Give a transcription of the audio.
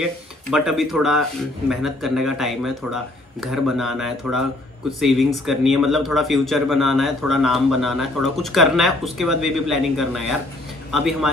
But अभी थोड़ा मेहनत करने का टाइम है, थोड़ा घर बनाना है, थोड़ा कुछ सेविंग्स करनी है, मतलब थोड़ा फ्यूचर बनाना है, थोड़ा नाम बनाना है, थोड़ा कुछ करना है, उसके बाद बेबी प्लानिंग करना है यार। अभी हमारे।